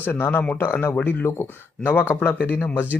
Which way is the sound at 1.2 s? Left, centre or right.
Left.